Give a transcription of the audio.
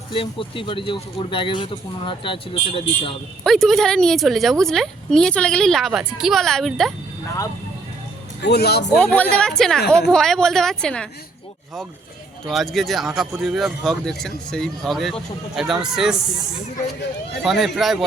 Claim করতেই পারি যে ওর ব্যাগের ভেতর 15,000 টাকা ছিল, সেটা দিতে হবে। ওই তুমি তাহলে নিয়ে চলে যাও, বুঝলে? নিয়ে চলে গেলেই লাভ আছে। কি বলো আবিরদা? ও লাভ। ও বলতে পারছে না, ও ভয়ে বলতে পারছে না। ভ্লগ তো আজকে যে আঁকা প্রতিযোগিতা ভ্লগ দেখছেন, সেই ভ্লগের একদম শেষ ক্ষণে প্রায়।